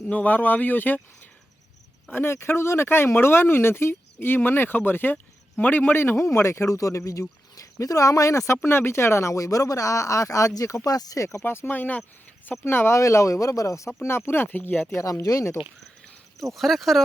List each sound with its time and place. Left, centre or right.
0.0 s speech: left
11.2 s speech: left
11.4 s speech: left
15.2 s speech: left
16.4 s speech: centre